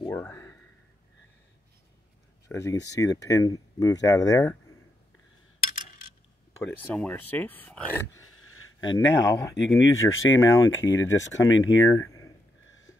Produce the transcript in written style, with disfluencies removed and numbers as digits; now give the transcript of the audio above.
4. So as you can see, the pin moved out of there. Put it somewhere safe. And now you can use your same Allen key to just come in here.